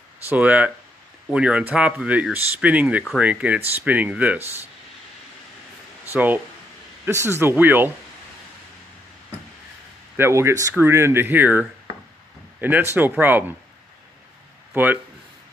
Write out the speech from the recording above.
So that when you're on top of it, you're spinning the crank and it's spinning this. So this is the wheel that will get screwed into here, and that's no problem. But